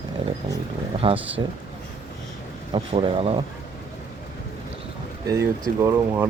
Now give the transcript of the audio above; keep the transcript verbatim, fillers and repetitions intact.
এরকম হাসছে, পড়ে গেল। এই হচ্ছে গরম।